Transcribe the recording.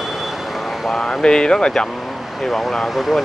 Và em đi rất là chậm, hy vọng là cô chú anh.